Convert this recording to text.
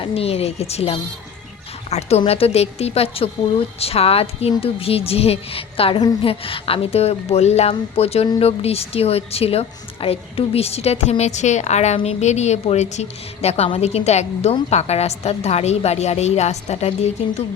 নিয়ে রেখেছিলাম। আর তোমরা তো দেখতেই পাচ্ছ পুরো ছাদ কিন্তু ভিজে, কারণ আমি তো বললাম প্রচণ্ড বৃষ্টি হচ্ছিল। আর একটু বৃষ্টিটা থেমেছে আর আমি বেরিয়ে পড়েছি। দেখো আমাদের কিন্তু একদম পাকা রাস্তার ধারেই বাড়ি, আর এই রাস্তাটা দিয়ে কিন্তু।